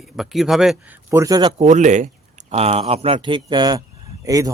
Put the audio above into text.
বা কীভাবে পরিচর্যা করলে আপনার ঠিক এই।